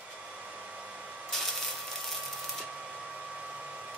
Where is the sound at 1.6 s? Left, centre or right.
Centre.